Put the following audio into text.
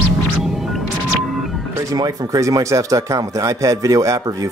Crazy Mike from CrazyMikesApps.com with an iPad video app review.